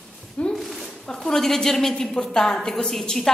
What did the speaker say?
Qualcuno di leggermente importante, così, citato.